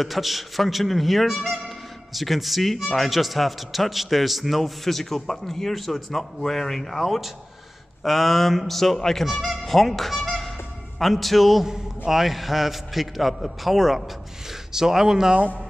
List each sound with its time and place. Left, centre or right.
0.0 s a man's voice: centre
9.4 s honk: centre
11.0 s a man's voice: centre